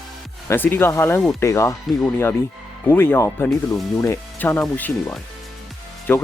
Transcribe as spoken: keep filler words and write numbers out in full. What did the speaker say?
မန်စီးတီးကဟာလန်ကိုတဲ့ကာမှီခိုနေရပြီးဂိုးတွေရအောင်ဖန်တီးသလိုမျိုးနဲ့ခြားနားမှုရှိနေပါတယ်။